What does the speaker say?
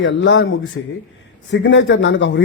ಎಲ್ಲ ಮುಗಿಸಿ ಸಿಗ್ನೇಚರ್ ನನಗೆ ಅವ್ರು.